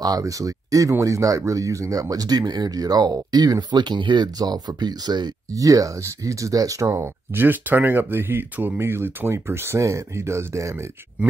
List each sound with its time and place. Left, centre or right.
0.0 s speech: right
5.5 s speech: right
6.9 s speech: right